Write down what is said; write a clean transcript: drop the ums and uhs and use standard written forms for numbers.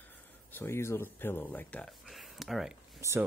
So I use a little pillow like that. All right, so.